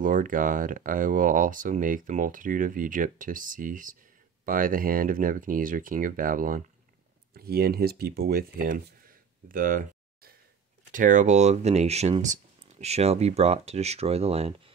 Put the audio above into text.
Lord God, I will also make the multitude of Egypt to cease by the hand of Nebuchadnezzar, king of Babylon, he and his people with him. The terrible of the nations shall be brought to destroy the land.